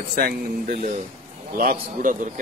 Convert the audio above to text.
Sandal lakhs కూడా దొరికాయి.